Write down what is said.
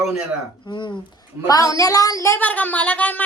पाहुण्याला. पाहुण्याला आणलंय बरं का, मला काय.